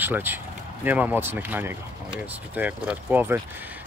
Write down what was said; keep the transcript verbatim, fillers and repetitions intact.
Leci. Nie ma mocnych na niego. O, jest tutaj akurat płowy.